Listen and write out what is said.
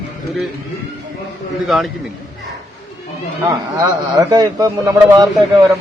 ഒരു ഇത് കാണിക്കുന്നില്ല. അതൊക്കെ ഇപ്പം നമ്മുടെ വാർത്തയൊക്കെ.